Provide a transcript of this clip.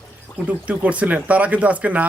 কটূক্তি করছিলেন, তারা কিন্তু আজকে না।